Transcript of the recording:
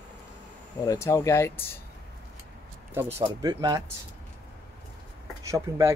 Auto tailgate, double-sided boot mat, shopping bag.